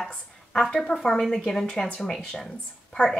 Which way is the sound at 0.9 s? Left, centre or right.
Centre.